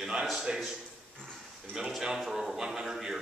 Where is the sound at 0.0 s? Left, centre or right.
Centre.